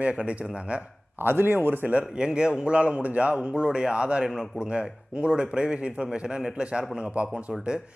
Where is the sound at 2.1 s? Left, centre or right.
Centre.